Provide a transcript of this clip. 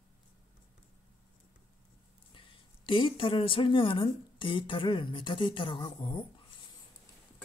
데이터를 설명하는 데이터를 메타데이터라고 하고.